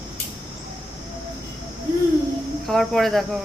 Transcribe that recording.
খাওয়ার পরে দেখো।